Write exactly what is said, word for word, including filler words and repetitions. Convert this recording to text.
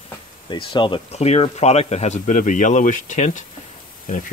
They sell the clear product that has a bit of a yellowish tint. And if